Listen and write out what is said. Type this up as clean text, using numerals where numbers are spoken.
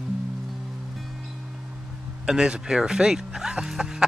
And there's a pair of feet.